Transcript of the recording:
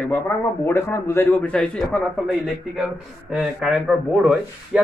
আপোনাক মই বৰ্ড এখনত বুজাই দিব বিচাৰিছোঁ। এখন আচলতে ইলেক্ট্ৰিকেল কাৰেণ্টৰ বৰ্ড হয়। ইয়াত।